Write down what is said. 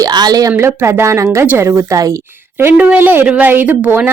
ఆలయంలో ప్రధానంగా జరుగుతాయి. 2025 బోనాల.